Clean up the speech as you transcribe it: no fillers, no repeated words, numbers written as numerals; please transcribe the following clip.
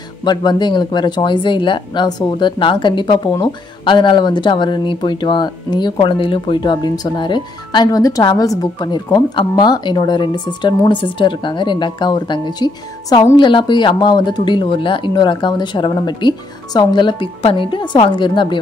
But வந்து எங்களுக்கு வேறு சாய்ஸே இல்லை. ஸோ that நான் கண்டிப்பாக போகணும். அதனால் வந்துட்டு அவர் நீ போயிட்டு வா, நீயும் குழந்தையிலும் போயிட்டு வா அப்படின்னு சொன்னார். அண்ட் வந்து ட்ராவல்ஸ் புக் பண்ணியிருக்கோம். அம்மா, என்னோட 2 சிஸ்டர், 3 சிஸ்டர் இருக்காங்க, 2 அக்கா ஒரு தங்கச்சி. ஸோ அவங்களெல்லாம் போய் அம்மா வந்து துடியலூரில், இன்னொரு அக்கா வந்து சரவணம்பட்டி. ஸோ அவங்களெல்லாம் பிக் பண்ணிவிட்டு ஸோ அங்கேருந்து அப்படியே